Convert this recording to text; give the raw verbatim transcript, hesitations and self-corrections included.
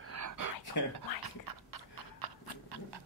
Mike, Mike.